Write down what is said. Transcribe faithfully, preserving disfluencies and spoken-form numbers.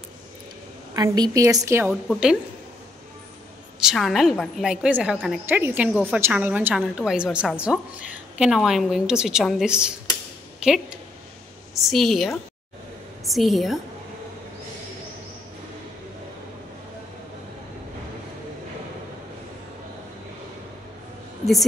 And D P S K output in channel one. Likewise, I have connected. You can go for channel one, channel two, vice versa also. Okay, now I am going to switch on this kit. See here, see here. This